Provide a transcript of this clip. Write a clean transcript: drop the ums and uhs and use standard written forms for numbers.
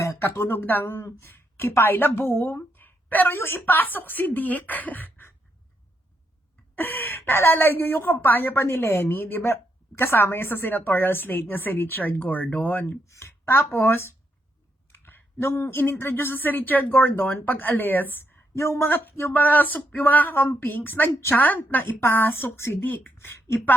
Katunog ng Kipayla Boom. Pero yung ipasok si Dick, naalala niyo yung kampanya pa ni Leni, di ba? Kasama niya sa senatorial slate niya si Richard Gordon. Tapos, nung inintroduce si Richard Gordon, pag alis, yung mga Kakampinks nag-chant na ipasok si Dick.